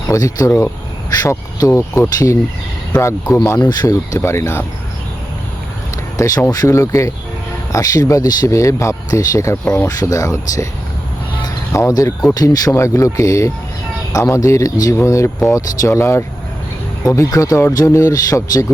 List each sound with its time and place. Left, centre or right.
0.1 s speech: left
3.6 s speech: left
3.8 s speech: left
6.1 s speech: left
8.4 s speech: left
11.7 s speech: left
12.3 s speech: left
12.7 s speech: left